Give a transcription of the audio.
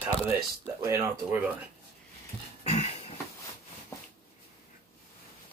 Top of this. That way I don't have to worry about it.